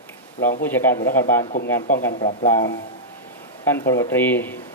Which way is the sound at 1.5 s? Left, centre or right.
Left.